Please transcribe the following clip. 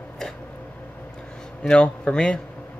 You know, for me,